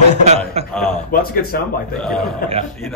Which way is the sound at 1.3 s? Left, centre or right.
Left.